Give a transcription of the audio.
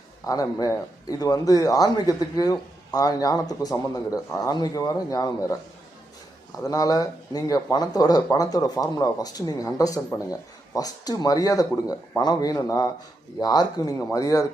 ஆனால் இது வந்து ஆன்மீகத்துக்கு ஞானத்துக்கும் சம்மந்தம் கிடையாது. ஆன்மீகம் வேறு, ஞானம் வேறு. அதனால் நீங்கள் பணத்தோட ஃபார்முலாவை ஃபஸ்ட்டு நீங்கள் அண்டர்ஸ்டாண்ட் பண்ணுங்கள். ஃபஸ்ட்டு மரியாதை கொடுங்க. பணம் வேணும்னா யாருக்கு நீங்கள் மரியாதை.